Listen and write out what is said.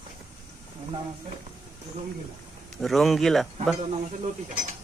ওর নাম আছে রঙ্গিলা। রঙ্গিলা, বাহ। ওর নাম আছে লতিকা।